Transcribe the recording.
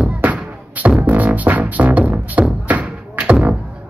(no speech)